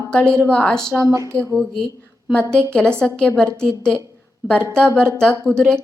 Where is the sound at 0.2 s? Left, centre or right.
Right.